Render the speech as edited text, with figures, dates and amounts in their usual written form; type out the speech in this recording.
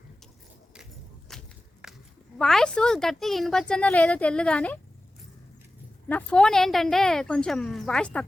Voice గట్టిగా వినిపించిందో లేదో తెలియదు కానీ నా ఫోన్ ఏంటంటే కొంచెం వాయిస్ తక్కువ.